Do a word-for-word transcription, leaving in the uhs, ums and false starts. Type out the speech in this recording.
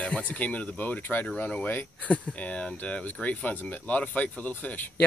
Uh, once it came into the boat, it tried to run away, and uh, it was great fun. A lot of fight for little fish.